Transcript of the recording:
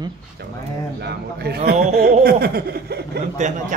ចាំឡាមកអី អូនឹងផ្ទះ។